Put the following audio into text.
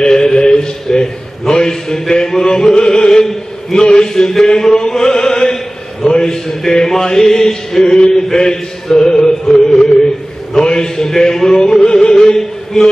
Ferește. Noi suntem români, noi suntem români, noi suntem aici în veci stăpâni. Noi suntem români.